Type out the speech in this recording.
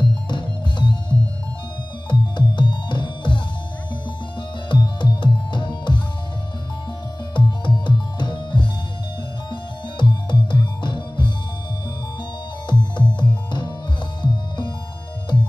(no speech)